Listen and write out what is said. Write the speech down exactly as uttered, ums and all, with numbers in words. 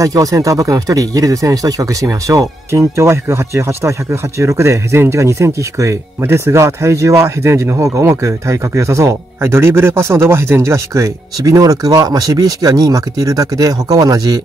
最強センターバックの一人、イェルズ選手と比較してみましょう。身長はひゃくはちじゅうはちとひゃくはちじゅうろくでヘゼンジがにセンチ低い。まあ、ですが、体重はヘゼンジの方が重く体格良さそう。はい、ドリブルパスなどはヘゼンジが低い。守備能力は、まあ、守備意識がに負けているだけで他は同じ。